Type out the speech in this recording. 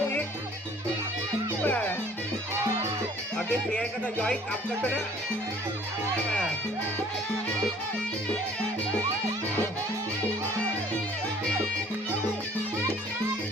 อีก แม่ ตอนนี้เสียก็จะย้อยกลับกันไปแล้ว แม่